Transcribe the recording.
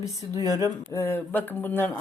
Duyarım. Bakın bunların.